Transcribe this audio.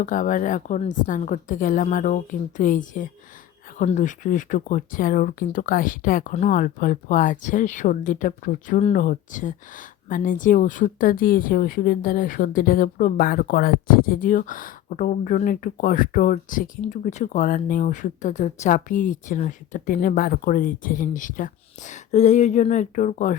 আবার এখন স্নান করতে গেলাম, আর ও কিন্তু এই যে এখন দুষ্টু দুষ্টু করছে। আর ওর কিন্তু কাশিটা এখনও অল্প অল্প আছে, সর্দিটা প্রচণ্ড হচ্ছে। মানে যে ওষুধটা দিয়েছে ওষুধের দ্বারা সর্দিটাকে পুরো বার করাচ্ছে, যদিও ওটা ওর জন্য একটু কষ্ট হচ্ছে, কিন্তু কিছু করার নেই, ওষুধটা তো চাপিয়ে দিচ্ছে না, ওষুধটা টেনে বার করে দিচ্ছে জিনিসটা। তো যাই ওই জন্য একটু ওর কষ্ট।